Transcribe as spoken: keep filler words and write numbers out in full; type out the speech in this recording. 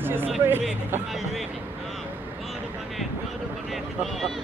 Too much dribbling, too much dribbling. Não. Don't connect, don't connect.